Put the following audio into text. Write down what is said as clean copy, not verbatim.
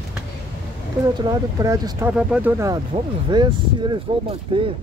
Por outro lado, o prédio estava abandonado. Vamos ver se eles vão manter.